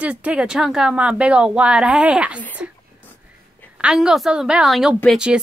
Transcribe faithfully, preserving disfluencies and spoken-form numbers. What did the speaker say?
Just take a chunk out of my big old white ass. I can go Southern Belle on your bitches.